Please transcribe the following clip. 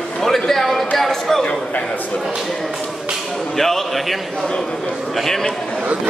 Hold it down, let's go. Y'all hear me? Y'all hear me?